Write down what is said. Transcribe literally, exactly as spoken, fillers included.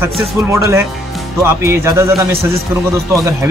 Successful model है, तो आप ये ज़्यादा से ज़्यादा मैं सजेस्ट करूंगा दोस्तों। अगर हैवी।